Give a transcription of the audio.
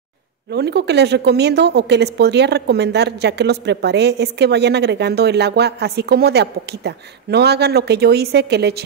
Lo único que les recomiendo o que les podría recomendar, ya que los preparé, es que vayan agregando el agua así como de a poquita. No hagan lo que yo hice, que le eché